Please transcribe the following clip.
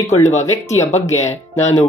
ಕೊಳ್ಳುವ ವ್ಯಕ್ತಿಯ ಬಗ್ಗೆ ನಾನು.